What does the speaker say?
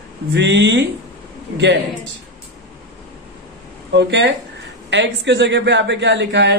We get. Okay, x के जगह पे यहाँ पे क्या लिखा है?